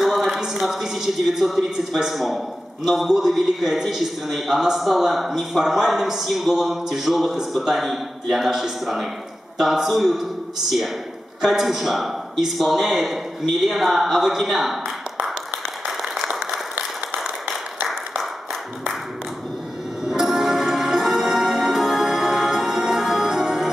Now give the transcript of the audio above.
Была написана в 1938-м, но в годы Великой Отечественной она стала неформальным символом тяжелых испытаний для нашей страны. Танцуют все. «Катюша» исполняет Милена Авакимян.